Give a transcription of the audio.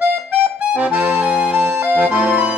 (no speech)